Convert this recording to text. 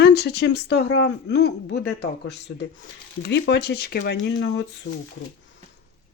Менше, ніж 100 грам, ну, буде також сюди. Дві пачечки ванільного цукру.